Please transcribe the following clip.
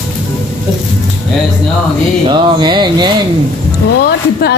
Yes, no, iki. Oh, ngeng ngeng. Oh,